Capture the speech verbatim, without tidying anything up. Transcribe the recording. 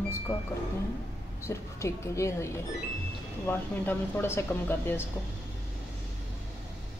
इसका करते हैं सिर्फ, ठीक है ये सही है। वाश पेंट हमने थोड़ा सा कम कर दिया इसको।